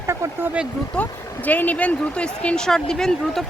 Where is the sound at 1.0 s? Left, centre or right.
Left.